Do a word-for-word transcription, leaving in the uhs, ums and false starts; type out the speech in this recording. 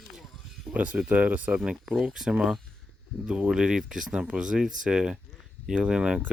Вас вітає розсадник Проксима. Доволі рідкісна позиція. Ялина.